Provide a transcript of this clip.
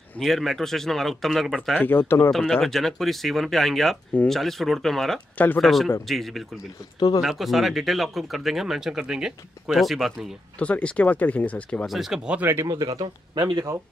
Near metro station हमारा उत्तम नगर पड़ता है। ठीक है, उत्तम नगर। उत्तम नगर जनकपुरी C1 पे आएंगे आप, 40 फुट रोड पे हमारा। 40 फुट रोड पे। जी जी बिल्कुल बिल्कुल। तो मैं आपको सारा डिटेल आपको कर देंगे, मेंशन कर देंगे, कोई ऐसी बात नहीं है। तो सर इसके बाद क्या दिखेंगे सर? इसके बाद सर इसका बहुत वैरायटी मैं दिखाता हूँ मैम, ये दिखाओ।